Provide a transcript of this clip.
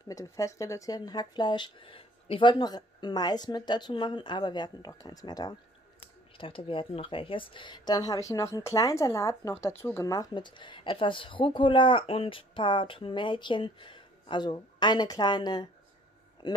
Mit dem fettreduzierten Hackfleisch. Ich wollte noch Mais mit dazu machen, aber wir hatten doch keins mehr da. Ich dachte, wir hätten noch welches. Dann habe ich noch einen kleinen Salat noch dazu gemacht mit etwas Rucola und ein paar Tomätchen. Also eine kleine.